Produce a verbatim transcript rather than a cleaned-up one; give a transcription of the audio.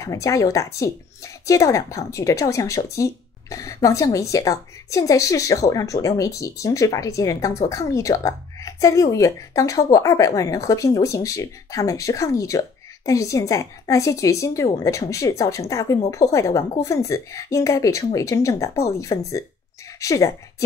他们加油打气。街道两旁举着照相手机。王向伟写道：“现在是时候让主流媒体停止把这些人当作抗议者了。在六月，当超过二百万人和平游行时，他们是抗议者。但是现在，那些决心对我们的城市造成大规模破坏的顽固分子，应该被称为真正的暴力分子。是的。”